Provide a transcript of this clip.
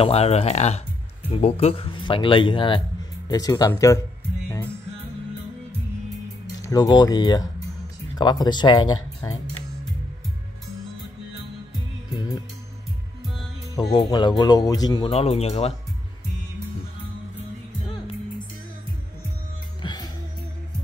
AR2A bố cước phản lì như thế này để sưu tầm chơi. Đấy. Logo thì các bác có thể xòe nha. Đấy. Ừ. Logo cũng là logo zin của nó luôn nha các bác.